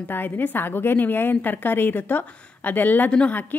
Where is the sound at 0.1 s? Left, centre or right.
Left.